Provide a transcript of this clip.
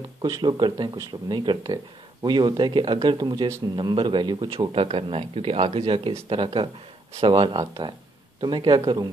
कुछ लोग करते हैं, कुछ लोग नहीं करते। वो ये होता है कि अगर तो मुझे इस नंबर वैल्यू को छोटा करना है, क्योंकि आगे जाके इस तरह का सवाल आता है, तो मैं क्या करूँगा।